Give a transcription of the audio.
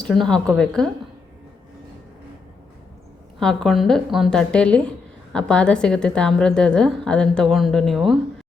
ಅಷ್ಟನ್ನು ಹಾಕ್ಕೋಬೇಕು. ಹಾಕ್ಕೊಂಡು ಒಂದು ತಟ್ಟೆಯಲ್ಲಿ ಆ ಪಾದ ಸಿಗುತ್ತೆ ತಾಮ್ರದ್ದದು, ಅದನ್ನು ತೊಗೊಂಡು ನೀವು.